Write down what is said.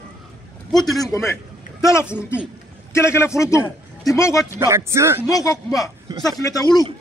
Buteli ngɔmɛ, dala furuntu, kɛlɛkɛlɛ furuntu, timaw ka tinba, kumaw ka kunba, safinɛta wulu.